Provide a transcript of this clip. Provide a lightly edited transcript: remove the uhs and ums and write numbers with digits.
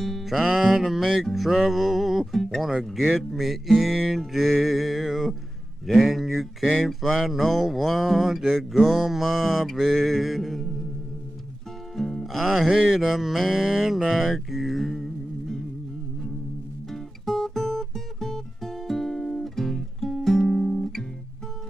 Trying to make trouble, wanna get me in jail. Then you can't find no one to go my bail. I hate a man like you.